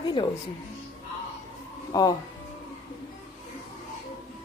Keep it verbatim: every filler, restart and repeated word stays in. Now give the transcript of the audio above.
Maravilhoso. Ó.